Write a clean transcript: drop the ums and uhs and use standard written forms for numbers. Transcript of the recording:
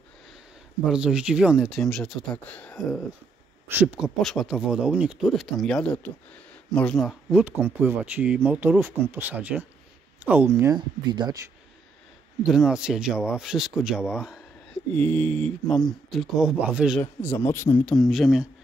Bardzo zdziwiony tym, że to tak szybko poszła ta woda. U niektórych tam jadę, to można łódką pływać i motorówką po sadzie, a u mnie widać, drenacja działa, wszystko działa i mam tylko obawy, że za mocno mi tą ziemię